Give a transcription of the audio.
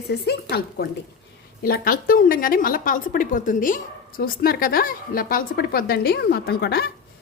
వేసేసి కలుపుకోండి. ఇలా కలుపుతూ ఉండగానే మళ్ళీ పలచపడిపోతుంది. చూస్తున్నారు కదా, ఇలా పలచపడిపోద్దండి మొత్తం కూడా.